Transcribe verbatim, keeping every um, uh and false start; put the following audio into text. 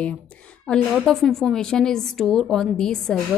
हैं। A lot of information is store on these server.